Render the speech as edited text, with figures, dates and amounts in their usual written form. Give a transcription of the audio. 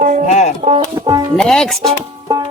হ্যাঁ। নেক্সট।